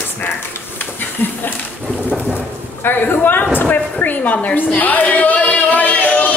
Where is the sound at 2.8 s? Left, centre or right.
Left.